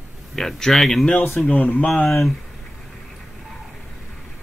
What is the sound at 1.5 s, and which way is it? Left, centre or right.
Speech, left.